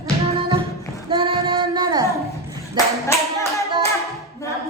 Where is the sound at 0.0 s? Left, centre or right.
Centre.